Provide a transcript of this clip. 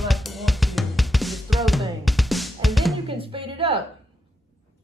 Like you want to. Just throw things. And then you can speed it up.